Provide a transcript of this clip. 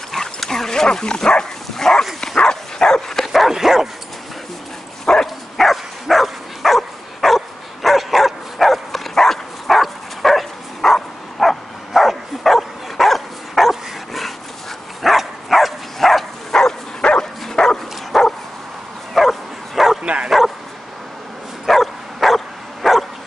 Matty.